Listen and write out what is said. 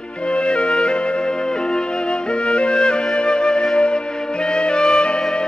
(no speech)